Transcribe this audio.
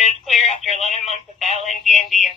It is clear after 11 months of battling DMD and